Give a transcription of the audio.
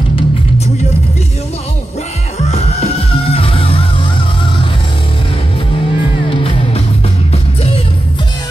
Do you feel alright? Do you feel